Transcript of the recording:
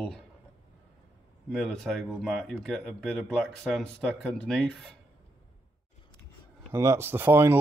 Miller table mat, you'll get a bit of black sand stuck underneath. And that's the final